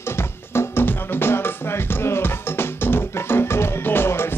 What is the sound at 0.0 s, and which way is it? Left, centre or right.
Music, left.